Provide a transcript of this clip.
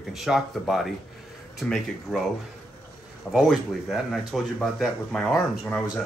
Can shock the body to make it grow. I've always believed that, and I told you about that with my arms when I was